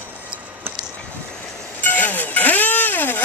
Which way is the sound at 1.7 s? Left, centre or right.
Left.